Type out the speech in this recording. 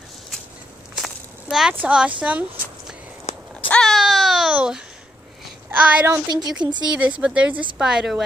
That's awesome. Oh! I don't think you can see this, but there's a spider web.